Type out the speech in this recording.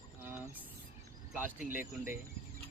Plastering లేకుండే.